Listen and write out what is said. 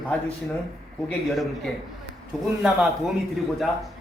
봐주시는 고객 여러분께 조금나마 도움이 드리고자.